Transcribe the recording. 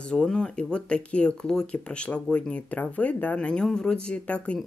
Зону. И вот такие клоки прошлогодней травы, да, на нем вроде так и